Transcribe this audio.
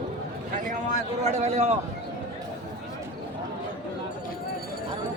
খালি আমার গরু হাটে।